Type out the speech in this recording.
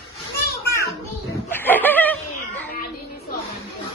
દાદીની સોગંદ.